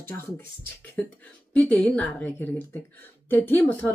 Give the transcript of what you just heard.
Жоохон тэсчих гээд. Би тэгээ энэ аргыг хэрэглэдэг. Тэгээ тийм болохоор.